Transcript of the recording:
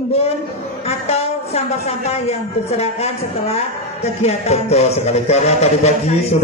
Atau sampah-sampah yang berserakan setelah kegiatan. Betul sekali, karena tadi pagi sudah.